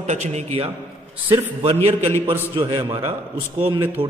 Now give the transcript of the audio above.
Touch नहीं किया, सिर्फ वर्नियर कैलिपर्स जो है हमारा उसको हमने थोड़ी।